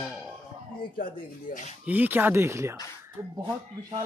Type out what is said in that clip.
ये क्या देख लिया? ये क्या देख लिया? वो बहुत विशाल।